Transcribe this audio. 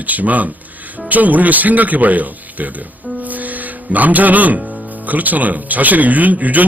있지만 좀 우리를 생각해 봐야 돼요. 남자는 그렇잖아요. 자신의 유전.